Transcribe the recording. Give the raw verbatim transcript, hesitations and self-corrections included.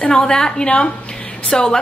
And all that, you know? So let